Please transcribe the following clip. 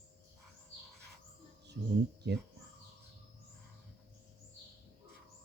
07